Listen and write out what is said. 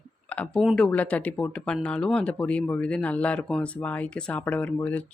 பூண்டு உள்ளே தட்டி போட்டு பண்ணாலும் அந்த பொரியும் பொழுது நல்லாயிருக்கும். வாய்க்கு சாப்பிட வரும்பொழுது.